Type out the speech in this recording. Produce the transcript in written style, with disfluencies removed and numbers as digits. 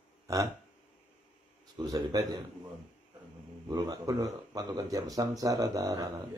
Eh? Scusa, ripeti. Quello, quando cantiamo Samsara Davana.